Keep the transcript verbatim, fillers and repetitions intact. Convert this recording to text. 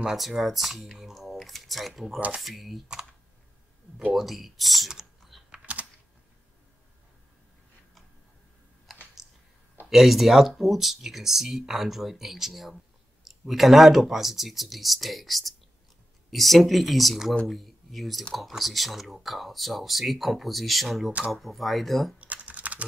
Material theme of typography body two. Here is the output. You can see Android Engineer. We can add opacity to this text. It's simply easy when we use the composition local. So I'll say composition local provider.